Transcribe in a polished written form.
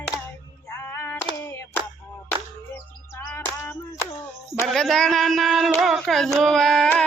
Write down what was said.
આવ્યા રે બાપા, બોલે સીતારામ જો. બગદાણાના લોક જોવા.